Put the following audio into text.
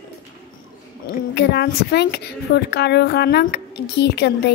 Գրանցվենք, որ կարողանանք գիրք։